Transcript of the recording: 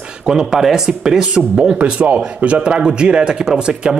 Quando parece preço bom, pessoal, eu já trago direto aqui para você que quer.